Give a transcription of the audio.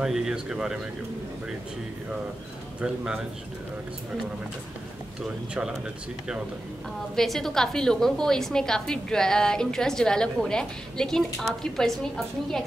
यही है इसके बारे में कि बड़ी अच्छी वेल मैनेज्ड किस्म का टूर्नामेंट है, तो इंशाल्लाह let's see क्या होता है। वैसे तो काफ़ी लोगों को इसमें काफ़ी इंटरेस्ट डेवलप हो रहा है, लेकिन आपकी पर्सनली अपनी क्या?